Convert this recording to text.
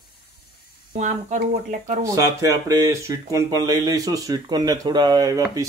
હું આમ કરવું એટલે કરવું. સાથે આપણે સ્વીટકોર્ન પણ લઈ લઈશું. સ્વીટકોર્નને થોડા એવા પીસ.